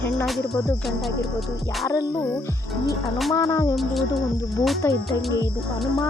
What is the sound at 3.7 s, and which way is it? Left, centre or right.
Speech, centre.